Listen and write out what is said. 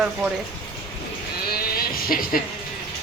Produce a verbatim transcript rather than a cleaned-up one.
পরে।